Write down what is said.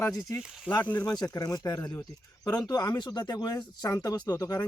नाराजीची लाट निर्माण शेतकऱ्यामध्ये तयार झाली होती. परंतु आम्ही सुद्धा त्यामुळे शांत बसलो होतो, कारण.